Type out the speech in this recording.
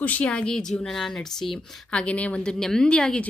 ಖುಷಿಯಾಗಿ ಜೀವನನ ನಡೆಸಿ, ಹಾಗೆಯೇ ಒಂದು ನೆಮ್ಮದಿಯಾಗಿ.